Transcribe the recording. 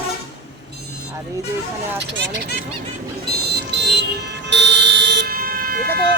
আর এই যে এখানে আছে অনেক কিছু। এটা তো।